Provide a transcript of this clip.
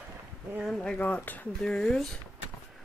And I got these.